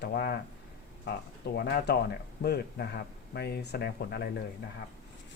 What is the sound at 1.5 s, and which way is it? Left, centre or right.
Speech, left.